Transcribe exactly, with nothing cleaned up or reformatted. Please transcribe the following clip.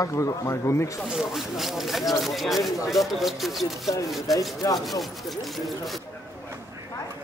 Maar ik wil niks. Ja, klopt.